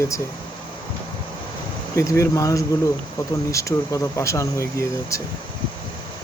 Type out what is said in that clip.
পৃথিবীর মানুষগুলো কত নিষ্ঠুর, কত পাষাণ হয়ে গিয়ে যাচ্ছে।